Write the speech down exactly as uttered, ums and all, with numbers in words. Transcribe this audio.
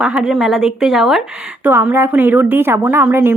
পাহাড়ের মেলা দেখতে যাওয়ার। তো আমরা এখন এই রোড দিয়ে যাবো না, আমরা।